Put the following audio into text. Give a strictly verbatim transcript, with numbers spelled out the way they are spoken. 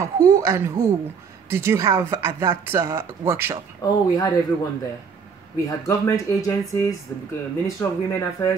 Who and who did you have at that uh, workshop? Oh, we had everyone there. We had government agencies, the Ministry of Women Affairs.